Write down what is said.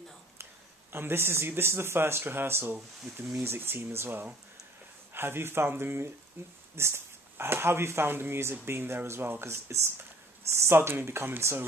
No. This is the first rehearsal with the music team as well. Have you found how have you found the music being there as well? Because it's suddenly becoming so